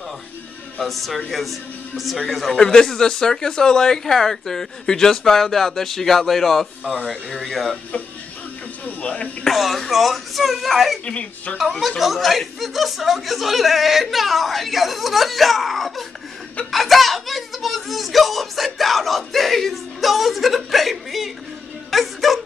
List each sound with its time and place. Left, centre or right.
0.7 s speech: centre
2.5 s speech: centre
9.0 s speech: left
9.5 s speech: centre
11.1 s speech: left
12.0 s a child's voice: centre